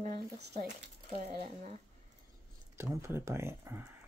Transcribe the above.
I'm gonna just like put it in there. Don't put it by.